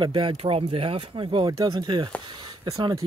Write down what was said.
A bad problem to have. Like, well, it doesn't, it's not into